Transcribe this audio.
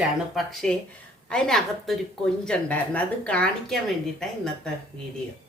ആണ്. പക്ഷേ അതിനകത്തൊരു കൊഞ്ചുണ്ടായിരുന്നു. അത് കാണിക്കാൻ വേണ്ടിയിട്ടാണ് ഇന്നത്തെ വീഡിയോ.